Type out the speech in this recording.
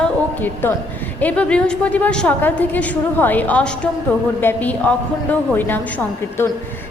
ও কীর্তন। এরপর বৃহস্পতিবার সকাল থেকে শুরু হয় অষ্টম প্রহরব্যাপী অখণ্ড হরিনাম সংকীর্তন।